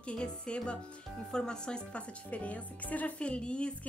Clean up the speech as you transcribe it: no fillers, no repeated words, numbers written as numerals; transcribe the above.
Que receba informações que façam diferença, que seja feliz, que